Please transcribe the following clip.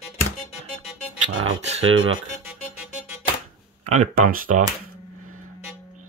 Wow, two, look. And it bounced off.